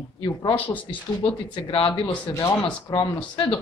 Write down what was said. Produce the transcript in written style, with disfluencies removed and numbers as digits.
I u prošlosti Subotice gradilo se veoma skromno sve dok